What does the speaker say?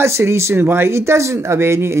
That's the reason why he doesn't have any.